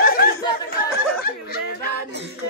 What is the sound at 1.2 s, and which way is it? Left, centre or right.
Snicker, left.